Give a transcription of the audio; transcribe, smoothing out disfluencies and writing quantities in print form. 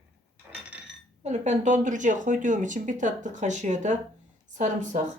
Böyle ben dondurucuya koyduğum için bir tatlı kaşığı da sarımsak.